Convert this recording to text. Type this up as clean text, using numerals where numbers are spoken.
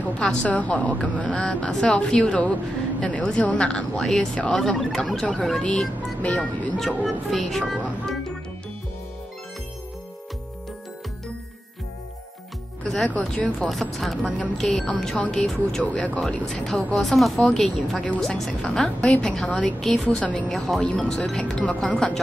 好怕傷害我咁樣啦，所以我 feel 到人哋好似好難為嘅時候，我就唔敢再去嗰啲美容院做 facial 啦。佢就係一個專科濕疹、敏感肌、暗瘡肌膚做嘅一個療程，透過生物科技研發嘅活性成分啦，可以平衡我哋肌膚上面嘅荷爾蒙水平同埋菌群。